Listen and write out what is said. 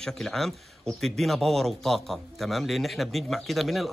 بشكل عام، وبتدينا power وطاقة، تمام؟ لأن إحنا بنجمع كده من.